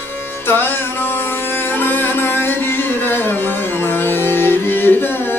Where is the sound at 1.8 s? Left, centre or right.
Left.